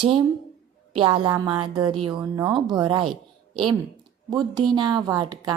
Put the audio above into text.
જેમ પ્યાલામાં દરિયો ન ભરાય એમ બુદ્ધિના વાટકા.